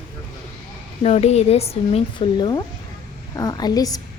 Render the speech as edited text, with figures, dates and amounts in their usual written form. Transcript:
ನೋಡಿ, ಇದೇ swimming pool. ಅಲ್ಲಿ.